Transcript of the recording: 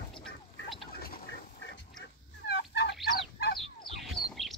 (no speech)